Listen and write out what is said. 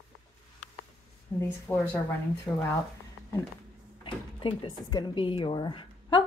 And these floors are running throughout. And I think this is going to be your, oh,